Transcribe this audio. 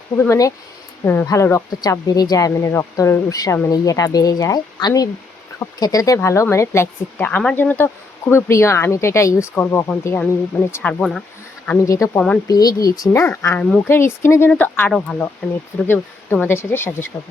খুবই মানে ভালো, রক্তচাপ বেড়ে যায়, মানে রক্তর উৎসাহ মানে ইয়েটা বেড়ে যায়। আমি সব ক্ষেত্রেতে ভালো, মানে ফ্ল্যাক্সিডটা আমার জন্য তো খুবই প্রিয়। আমি তো এটা ইউজ করবো ওখান থেকে, আমি মানে ছাড়বো না। আমি যেহেতু প্রমাণ পেয়ে গিয়েছি না, আর মুখের স্কিনের জন্য তো আরও ভালো। আমি এতটুকু তোমাদের সাথে সাজেস্ট করবো।